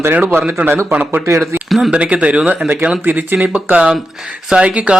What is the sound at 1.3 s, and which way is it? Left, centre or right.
Speech, right.